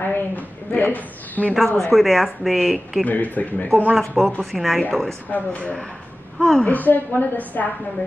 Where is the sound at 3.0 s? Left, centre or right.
Left.